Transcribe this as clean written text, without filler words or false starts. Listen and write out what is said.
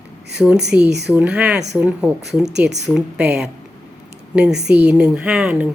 04 05 06 07 08 14 15 1